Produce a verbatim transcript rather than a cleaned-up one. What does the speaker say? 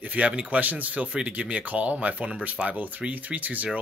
If you have any questions, feel free to give me a call. My phone number is five oh three, three two zero,